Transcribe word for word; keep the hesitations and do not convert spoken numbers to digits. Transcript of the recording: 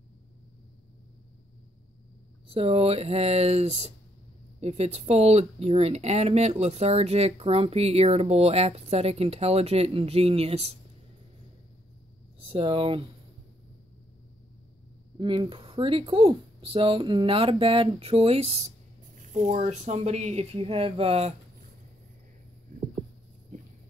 So it has, if it's full, you're inanimate, lethargic, grumpy, irritable, apathetic, intelligent, and genius. So, I mean, pretty cool. So, not a bad choice for somebody if you have, uh,